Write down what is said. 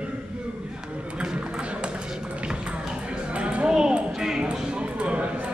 Oh, geez.